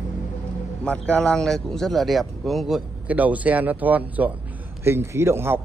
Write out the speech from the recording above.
Mặt ca lăng đây cũng rất là đẹp, có cái đầu xe nó thon dọn, hình khí động học.